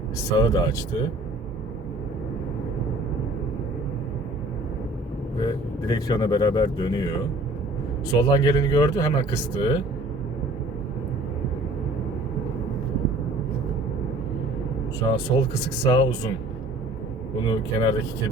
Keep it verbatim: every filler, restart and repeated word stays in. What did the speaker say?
Sağı da açtı. Ve direksiyonla beraber dönüyor. Soldan geleni gördü, hemen kıstı. Şu an sol kısık, sağ uzun. Bunu kenardaki kedi